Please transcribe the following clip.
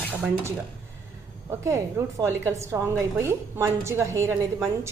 మంచిగా. Okay, route follicle strong అయిపోయి మంచిగా హెయిర్ అనేది మంచి.